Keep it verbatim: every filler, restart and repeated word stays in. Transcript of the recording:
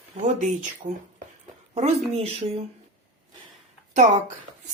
Водичку. Розмішую. Так.